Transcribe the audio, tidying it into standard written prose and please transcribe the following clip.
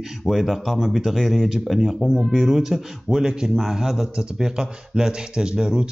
وإذا قام بتغييره يجب أن يقوم ب root، ولكن مع هذا التطبيق لا تحتاج لا root.